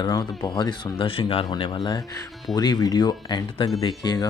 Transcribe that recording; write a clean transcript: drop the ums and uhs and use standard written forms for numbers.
रहा हूँ तो बहुत ही सुंदर श्रृंगार होने वाला है। पूरी वीडियो एंड तक देखिएगा।